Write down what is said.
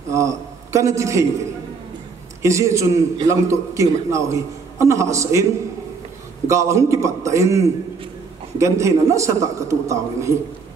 kana ti thei uvin. Hijeh chun langtoh kimat nau hi ana hahsa in, gal ahung kipat tah in, gentheina nasatah katoh tauvin ahi.